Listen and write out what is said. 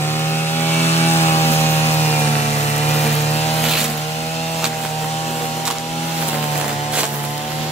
(no speech)